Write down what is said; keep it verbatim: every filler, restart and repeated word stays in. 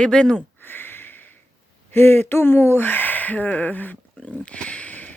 Глибину. Е, Тому е,